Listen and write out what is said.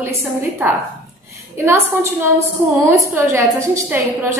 Polícia Militar. E nós continuamos com muitos projetos. A gente tem o projeto